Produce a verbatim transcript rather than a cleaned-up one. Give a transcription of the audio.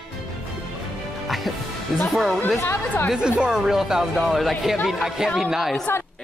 I, this is for a, this, this is for a real thousand dollars. I can't be I can't be nice.